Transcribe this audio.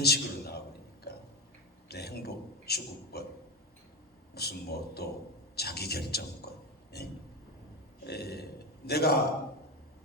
식으로 나와버리니까 내 행복 추구권, 무슨 뭐 또 자기결정권, 예? 내가.